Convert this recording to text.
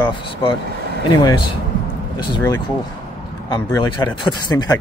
But anyways, this is really cool. I'm really excited to put this thing back.